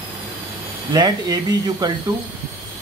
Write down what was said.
Let AB equal to